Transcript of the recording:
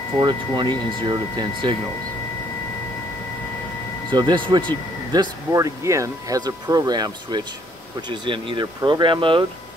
4 to 20, and 0 to 10 signals. So this switch, this board again has a program switch, which is in either program mode.